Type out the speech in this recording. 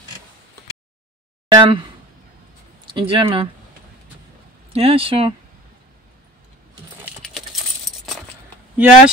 Jan, idziemy. Jasiu. Jasiu.